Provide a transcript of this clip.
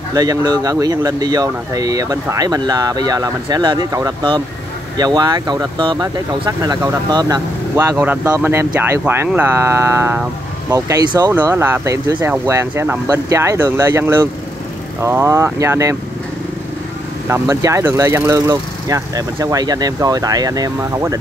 Lê Văn Lương ở Nguyễn Văn Linh đi vô nè, thì bên phải mình là bây giờ là mình sẽ lên cái cầu Rạch Tôm. Và qua cái cầu Rạch Tôm á, cái cầu sắt này là cầu Rạch Tôm nè. Qua cầu Rạch Tôm anh em chạy khoảng là một cây số nữa là tiệm sửa xe Hồng Hoàng sẽ nằm bên trái đường Lê Văn Lương. Đó nha anh em, nằm bên trái đường Lê Văn Lương luôn nha. Để mình sẽ quay cho anh em coi, tại anh em không có định.